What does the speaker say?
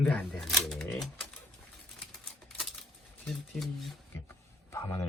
안돼, 안돼, 안돼. 티리티리. 이렇게 밤하늘.